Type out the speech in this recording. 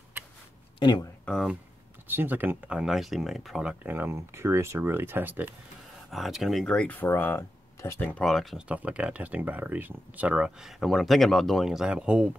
Anyway, it seems like a nicely made product, and I'm curious to really test it. It's going to be great for testing products and stuff like that, testing batteries, etc. And what I'm thinking about doing is I have a whole